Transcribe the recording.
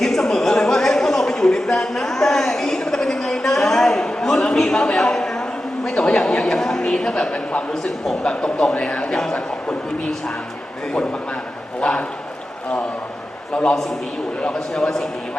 คิดเสมอเลยว่าเอ๊ะถ้าเราไปอยู่ในแบรนด์นั้นแบรนด์นี้มันจะเป็นยังไงนะ ใช่ รุ่นพี่บ้างแล้ว ไม่แต่ว่าอย่างครั้งนี้ถ้าแบบเป็นความรู้สึกผมแบบตรงๆเลยฮะอยากจะขอบคุณพี่ๆช้างทุกคนมากๆนะครับเพราะว่า เรารอสิ่งนี้อยู่แล้วเราก็เชื่อว่าสิ่งนี้